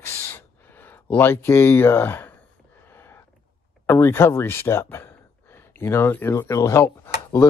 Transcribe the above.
Like a recovery step. You know, it'll help.